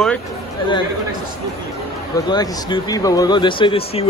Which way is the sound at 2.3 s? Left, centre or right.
Centre.